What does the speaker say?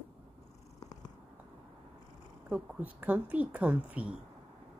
Coco's comfy, comfy.